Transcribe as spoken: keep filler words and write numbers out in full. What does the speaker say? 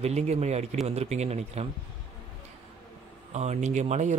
வெள்ளியங்கிரி மலை அடிக்கடி வந்திருப்பீங்கன்னு நினைக்கிறேன். நீங்கள் மலை.